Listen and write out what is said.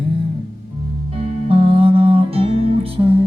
A nauczę.